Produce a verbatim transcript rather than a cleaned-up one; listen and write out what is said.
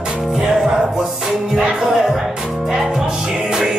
Yeah, what's in your Back on that cup? right. Back one, two, three.